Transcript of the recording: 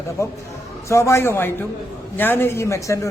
അപ്പം സ്വാഭാവികമായിട്ടും ഞാൻ ഈ മെക്സന്റെ.